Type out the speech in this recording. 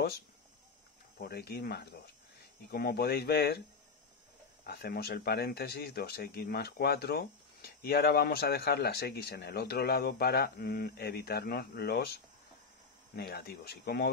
Por x más 2. Y como podéis ver, hacemos el paréntesis, 2x más 4, y ahora vamos a dejar las x en el otro lado para evitarnos los negativos. Y como